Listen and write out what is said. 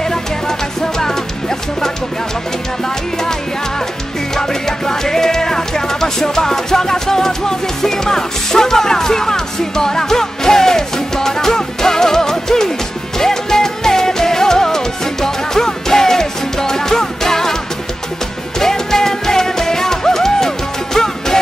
Que ela vai sambar, é samba com galope na Bahia. E abre a clareira que ela vai chamar. Joga as duas mãos em cima, joga pra cima, simbora, hey, simbora, oh, diz, le, le, le, le, oh, simbora, hey, simbora, le, le, le, le, uhul.